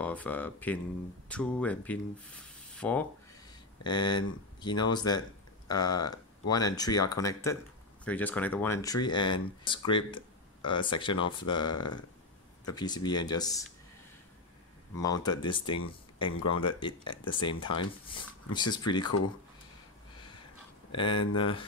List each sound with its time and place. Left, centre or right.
0.0 s speech: centre
12.7 s speech: centre
15.0 s speech: centre
20.9 s speech: centre